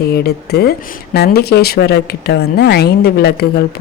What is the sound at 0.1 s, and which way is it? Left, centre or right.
Speech, left.